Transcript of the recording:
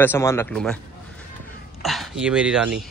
सामान रख लूँ मैं। ये मेरी रानी।